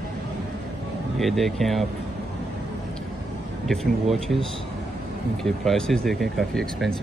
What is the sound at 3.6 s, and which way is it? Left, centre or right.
Speech, centre.